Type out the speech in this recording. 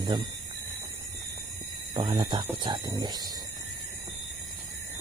Baka natakot sa atin, guys.